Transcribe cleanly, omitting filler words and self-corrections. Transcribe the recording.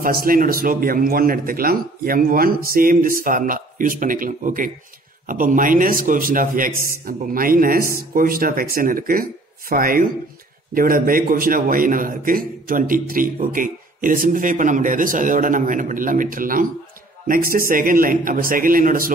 First லைனோட slope m1 எடுத்துக்கலாம். M1 same this formula use பண்ணிக்கலாம். Okay, அப்போ minus coefficient of X, அப்போ minus coefficient of X என்ன இருக்கு? 5 divided by coefficient of y என்ன இருக்கு? 23. ஓகே, இதை சிம்பிளிஃபை பண்ண முடியாது. ஸோ அதோட நம்ம என்ன பண்ணிடலாம், விட்டுடலாம். Next second line. அப்போ செகண்ட் லைனோட ஸ்லோப்.